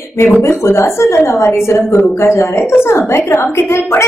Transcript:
महबूब खुदा सल्लल्लाहु अलैहि वसल्लम को रोका जा रहा है, तो सहाबा इकराम के दिल बड़े।